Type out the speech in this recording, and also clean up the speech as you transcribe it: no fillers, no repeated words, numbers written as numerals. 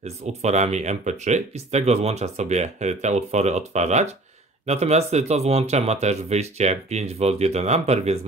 z utworami MP3 i z tego złącza sobie te utwory odtwarzać. Natomiast to złącze ma też wyjście 5V 1 A, więc